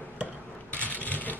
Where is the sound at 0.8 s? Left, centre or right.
Left.